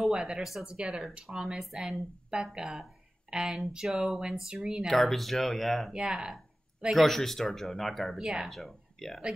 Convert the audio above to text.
That are still together, Thomas and Becca and Joe and Serena. Garbage Joe, yeah. Yeah. Like grocery store Joe, not garbage man Joe. Yeah. Like.